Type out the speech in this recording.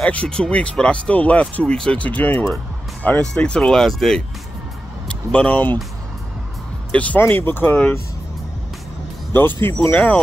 Extra 2 weeks, but I still left 2 weeks into January. I didn't stay to the last day. But it's funny because those people now